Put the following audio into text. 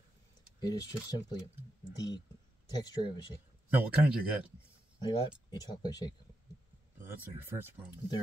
It is just simply the texture of a shake. Now, what kind did you get? I got a chocolate shake. Well, that's your first problem.